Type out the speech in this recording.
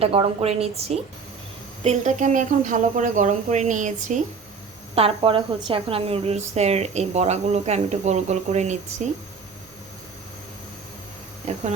গরম করে নিচ্ছি। তেলটাকে আমি এখন ভালো করে গরম করে নিয়েছি। তারপরে হচ্ছে এখন আমি নুডলসের এই বড়াগুলোকে আমি একটু গোল গোল করে নিচ্ছি। এখন।